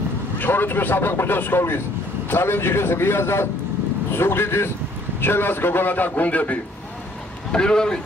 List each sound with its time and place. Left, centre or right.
0.4 s a man's voice: left
7.5 s speech: centre